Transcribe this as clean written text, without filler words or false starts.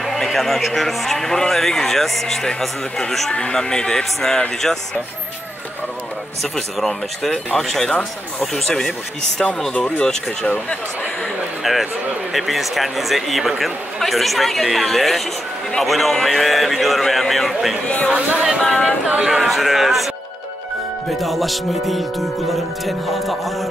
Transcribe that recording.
Mekandan çıkıyoruz. Şimdi buradan eve gideceğiz. İşte hazırlıklı, duştu, bilmem neydi. Hepsini ayarlayacağız. 00.15'te Akçay'dan otobüse binip İstanbul'a doğru yola çıkacağım. Evet. Hepiniz kendinize iyi bakın. Görüşmek dileğiyle. Abone olmayı ve videoları beğenmeyi unutmayın. Görüşürüz. Vedalaşmayı değil duygularım tenhada arar.